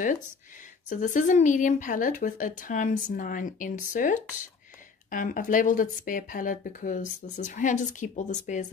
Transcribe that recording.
So this is a medium palette with a ×9 insert. I've labeled it spare palette because this is where I just keep all the spares.